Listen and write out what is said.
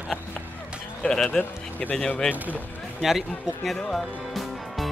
200, kita nyobain kuda. Nyari empuknya doang.